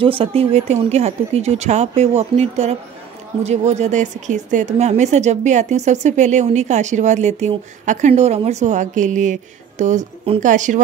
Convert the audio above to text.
जो सती हुए थे उनके हाथों की जो छाप है वो अपनी तरफ मुझे बहुत ज़्यादा ऐसे खींचते हैं। तो मैं हमेशा जब भी आती हूँ सबसे पहले उन्हीं का आशीर्वाद लेती हूँ अखंड और अमर सुहाग के लिए। तो उनका आशीर्वाद।